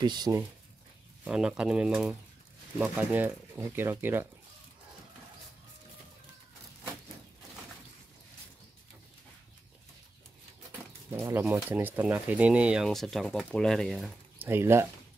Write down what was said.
Bis nih. Anakan memang makannya kira-kira. Nah, kalau mau jenis ternak ini nih yang sedang populer ya, Hyla.